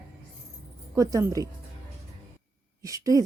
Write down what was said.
ಕೊತ್ತಂಬರಿ ಇಷ್ಟು.